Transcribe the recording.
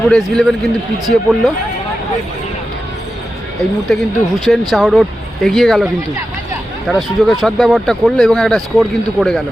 SB 11 কিন্তু পিছিয়ে পড়লো। এই মুহূর্তে কিন্তু হুসেন শাহ রোড এগিয়ে গেল, কিন্তু তারা সুযোগের সদ্ব্যবহারটা করলো এবং একটা স্কোর কিন্তু করে গেল।